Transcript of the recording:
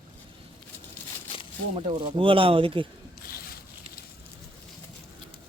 பூவை மட்டும் ஒரு பூவெல்லாம் ஒதுக்கு.